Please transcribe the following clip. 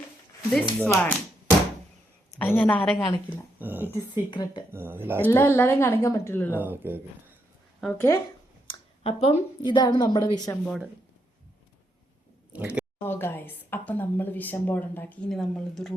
This one. അത് ഞാൻ ആരെ കാണിക്കില്ല, it is secret. എല്ലാവരും കാണിക്കാൻ പറ്റില്ലല്ലോ. Okay. Okay, അപ്പം ഇതാണ് നമ്മുടെ vision board. ഓ guys, അപ്പം നമ്മൾ വിഷൻ ബോർഡ് ഉണ്ടാക്കി. ഇനി നമ്മളിത്.